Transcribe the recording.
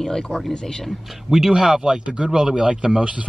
Organization. We do have the Goodwill that we like the most as